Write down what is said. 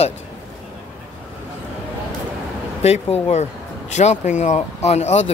People were jumping on other.